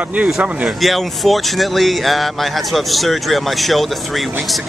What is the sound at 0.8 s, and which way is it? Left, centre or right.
Speech, centre.